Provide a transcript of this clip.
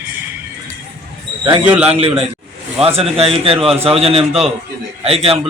Thank you, long live Nizam. Vasan eye care వారి సౌజన్యంతో I camp.